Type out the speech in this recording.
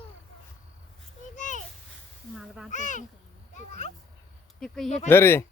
मला बांधता येत नाही का? ते काही हेच. धर रे.